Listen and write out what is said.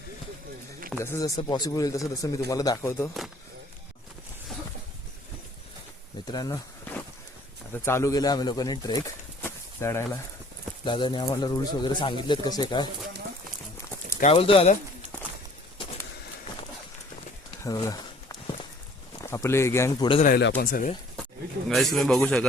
जसं जसं पॉसिबल होईल तसं तसं मी तुम्हाला दाखवतो. मित्रांनो, आता चालू केलं आम्ही लोकांनी ट्रेक चढायला. दादाने आम्हाला रूल्स वगैरे सांगितलेत कसे काय. काय बोलतो दादा? हे बघा, आपले गँग पुढेच राहिले आपण सगळे. गाईस, तुम्ही बघू शकाल.